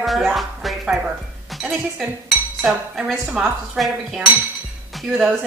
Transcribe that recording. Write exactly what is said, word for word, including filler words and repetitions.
Yeah, great fiber. And they taste good. So I rinsed them off just right up a can. A few of those.